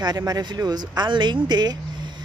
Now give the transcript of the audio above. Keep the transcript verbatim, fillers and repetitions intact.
Cara, é maravilhoso. Além de